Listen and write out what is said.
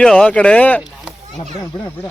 ಆ ಕಡೆ.